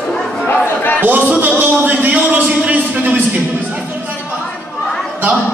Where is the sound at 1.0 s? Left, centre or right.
Right.